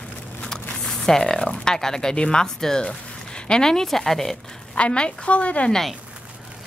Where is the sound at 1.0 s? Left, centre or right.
Centre.